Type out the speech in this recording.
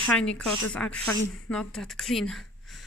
Shiny coat is actually not that clean.